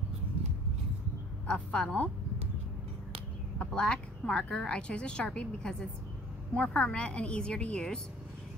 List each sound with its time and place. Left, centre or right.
1.5 s a woman's voice: centre
3.5 s a woman's voice: centre